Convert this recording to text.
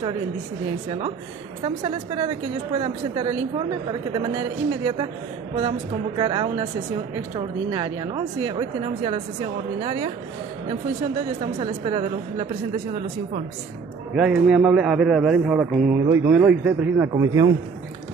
En disidencia, ¿no? Estamos a la espera de que ellos puedan presentar el informe para que de manera inmediata podamos convocar a una sesión extraordinaria, ¿no? Sí, hoy tenemos ya la sesión ordinaria, en función de ello estamos a la espera de la presentación de los informes. Gracias, muy amable. A ver, hablaremos ahora con don Eloy. Don Eloy, usted preside la comisión.